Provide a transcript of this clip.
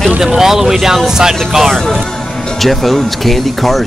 Them all the way down the side of the car. Jeff owns Candy Cars.